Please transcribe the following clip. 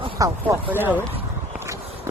เอาเข้าคอกไปแล้ว